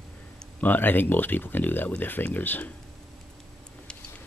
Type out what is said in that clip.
But I think most people can do that with their fingers.